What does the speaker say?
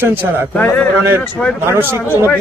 ছাড়া কোনো ধরনের মানসিক কোনো।